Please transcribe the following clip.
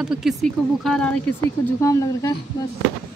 तो किसी को बुखार आ रहा है, किसी को जुकाम लग रहा है, बस।